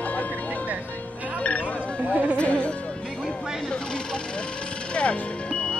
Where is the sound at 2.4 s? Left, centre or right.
Left.